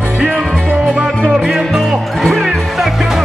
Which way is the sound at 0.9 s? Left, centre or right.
Centre.